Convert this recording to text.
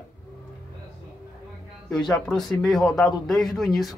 Eu já aproximei rodado desde o início.